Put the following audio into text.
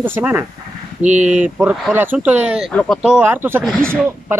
De semana. Y por el asunto de lo costó harto sacrificio para.